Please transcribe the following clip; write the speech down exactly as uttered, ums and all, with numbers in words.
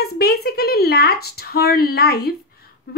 Has basically latched her life.